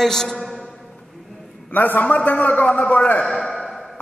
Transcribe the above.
എന്നാൽ സമ്മർദ്ദങ്ങളൊക്കെ വന്നപ്പോൾ.